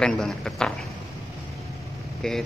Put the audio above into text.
Keren banget, keker. Oke.